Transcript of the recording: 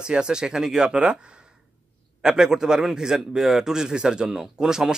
আছে, সেখানে গিয়ে আপনারা অ্যাপ্লাই করতে পারবেন ভিসা, ট্যুরিস্ট ভিসার জন্য, কোনো সমস্যা।